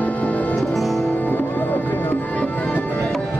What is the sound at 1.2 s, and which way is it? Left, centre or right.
Music, left.